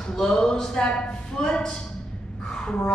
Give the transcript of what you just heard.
Close that foot, crawl.